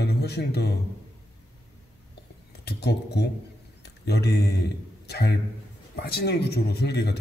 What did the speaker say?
훨씬 더 두껍고 열이 잘 빠지는 구조로 설계가.